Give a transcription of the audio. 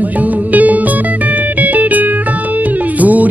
ಸೂರ್ಯ.